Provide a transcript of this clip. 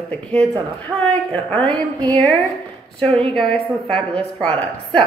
The kids on a hike, and I am here showing you guys some fabulous products. So